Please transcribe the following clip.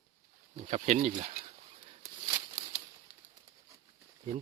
นี่ครับเห็นอีกแล้ว เห็น